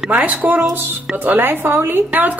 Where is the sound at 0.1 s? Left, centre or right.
Right.